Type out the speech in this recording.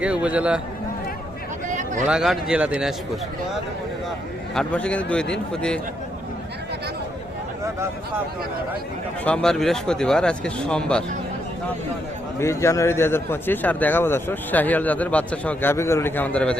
উপজেলা ঘোড়াঘাট, জেলা দিনাজপুর। হাট বসে কিন্তু 2 দিন, প্রতি সোমবার বৃহস্পতিবার। আজকে সোমবার 20 জানুয়ারি 2025। আর দেখাবো দর্শক শাহিওয়াল জাতের বাচ্চা সহ গাভী গরুলি কেমন দরে বেচা।